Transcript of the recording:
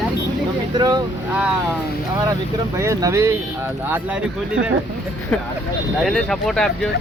તો મિત્રો, આ અમારા વિક્રમભાઈએ નવી હાથ લારી ખોલી છે. એને સપોર્ટ આપજો.